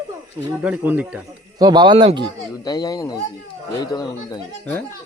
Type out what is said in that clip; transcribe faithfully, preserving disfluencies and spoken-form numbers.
উডানি কোন দিকটা? তোমার বাবার নাম কি? উদ্যানি জানি না নাকি? এই তো উদ্যানি। হ্যাঁ।